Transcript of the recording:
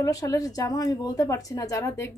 সালের জামা আমি বলতে পারছি না, যারা দেখবে।